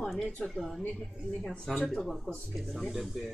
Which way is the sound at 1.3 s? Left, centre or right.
Centre.